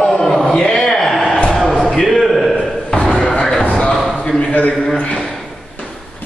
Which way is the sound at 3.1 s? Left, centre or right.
Centre.